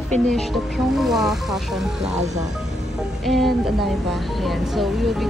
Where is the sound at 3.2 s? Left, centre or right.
Centre.